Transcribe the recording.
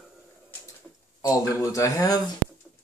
All the loot I have.